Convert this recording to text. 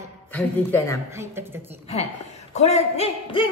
食べていきたいな。はい、ドキドキ。はい。これね、前